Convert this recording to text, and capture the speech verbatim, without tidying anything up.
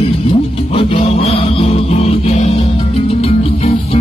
Ìlú ó dọ̀wọ́ agogo dẹ.